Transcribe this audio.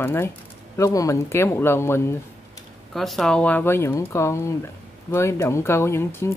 Mạnh ấy. Lúc mà mình kéo một lần mình có so qua với những con, với động cơ của những chiến.